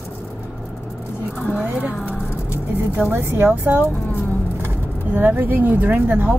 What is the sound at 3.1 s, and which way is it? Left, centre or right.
Speech, right.